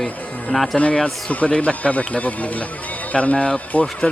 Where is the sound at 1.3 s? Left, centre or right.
Left.